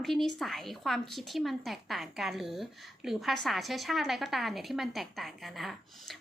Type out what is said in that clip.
ที่นิสัยความคิดที่มันแตกต่างกันหรือภาษาเชื้อชาติอะไรก็ตามเนี่ยที่มันแตกต่างกันนะคะ